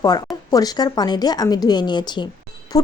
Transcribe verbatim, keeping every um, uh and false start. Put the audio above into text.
পর পরিষ্কার পানি দিয়ে আমি ধুয়ে নিয়েছি।